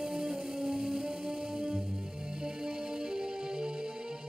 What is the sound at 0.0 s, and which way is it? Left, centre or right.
Music, centre.